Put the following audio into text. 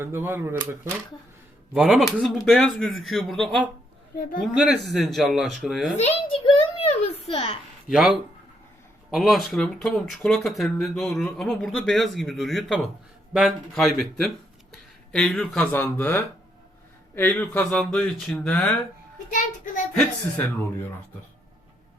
Bende var mı Rebecca? Var ama kızım bu beyaz gözüküyor burada. Ah, Rebecca. bunun neresi zenci Allah aşkına ya? Zenci görmüyor musun? Ya Allah aşkına bu tamam çikolata tenli doğru ama burada beyaz gibi duruyor. Tamam. Ben kaybettim. Eylül kazandı. Eylül kazandığı için de Bir tane çikolata. hepsi senin oluyor artık.